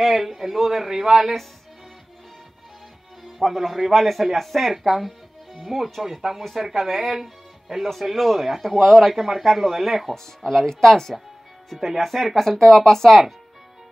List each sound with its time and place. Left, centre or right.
0.0 s a man's voice: centre
3.3 s speech: centre
9.1 s a man's voice: centre
10.7 s speech: centre
12.0 s speech: centre